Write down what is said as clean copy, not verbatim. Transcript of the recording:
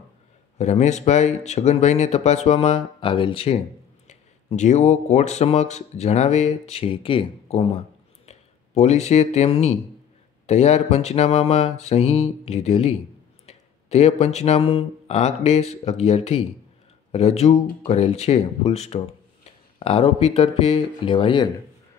રમેશભાઈ છગનભાઈને તપાસવામાં આવેલ છે, જેઓ કોર્ટ સમક્ષ જણાવે છે કે, પોલીસે તેમની તૈયાર પંચનામામાં સહી લીધેલી તે પંચનામું આંક -11થી રજૂ કરેલ છે. આરોપી તરફે લેવાયેલ.